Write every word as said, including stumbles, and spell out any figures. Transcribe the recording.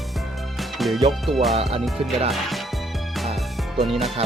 หรือยกตัวอันนี้ขึ้นก็ได้ อ่าตัวนี้นะครับ